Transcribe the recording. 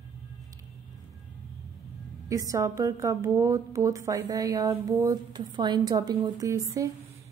इस चॉपर का बहुत बहुत फ़ायदा है यार, बहुत फाइन चॉपिंग होती है इससे।